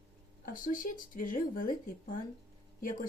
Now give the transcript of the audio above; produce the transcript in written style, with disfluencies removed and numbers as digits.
А в сусідстві жив великий пан. Якось.